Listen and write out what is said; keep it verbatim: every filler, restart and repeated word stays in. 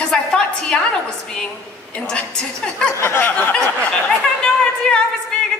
Because I thought Tiana was being inducted. I had no idea I was being